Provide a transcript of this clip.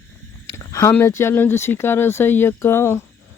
સામે ચેલેન્જ સ્વીકારે છે એક.